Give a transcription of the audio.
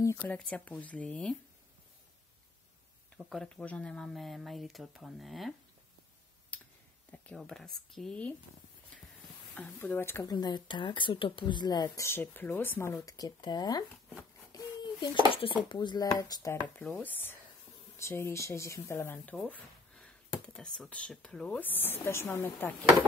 Mini kolekcja puzli. Tu akurat ułożone mamy My Little Pony. Takie obrazki. Pudełeczka wyglądają tak. Są to puzzle 3+, malutkie te. I większość to są puzzle 4+, czyli 60 elementów. Te też są 3+. Też mamy takie.